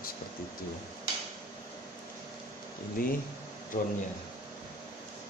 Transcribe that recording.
Seperti itu. Ini drone-nya.